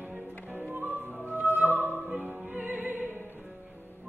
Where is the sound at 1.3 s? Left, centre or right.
Right.